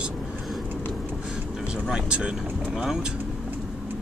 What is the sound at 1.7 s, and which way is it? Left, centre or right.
Speech, centre.